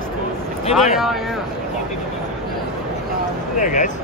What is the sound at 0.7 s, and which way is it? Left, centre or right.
Speech, centre.